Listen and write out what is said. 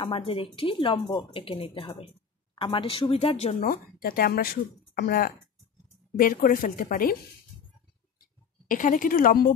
আমাদের একটি লম্ব এঁকে নিতে হবে আমাদের সুবিধার জন্য, যাতে আমরা বের করে ফেলতে পারি। এখানে কিন্তু লম্ব।